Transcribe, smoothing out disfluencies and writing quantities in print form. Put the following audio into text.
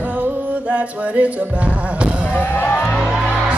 Oh, that's what it's about.